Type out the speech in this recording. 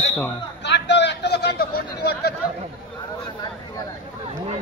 তোমার।